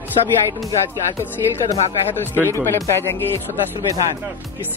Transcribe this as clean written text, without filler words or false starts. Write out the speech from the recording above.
सभी आइटम की आजकल सेल का धमाका है, तो इसके रेट भी पहले बताए जाएंगे। 110 रुपए थान।